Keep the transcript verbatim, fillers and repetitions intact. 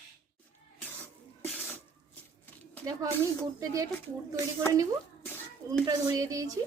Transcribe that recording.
দেখো আমি গুড়টা দিয়ে একটা পুর তৈরি করে নিব। উনুনটা ধরিয়ে দিয়েছি।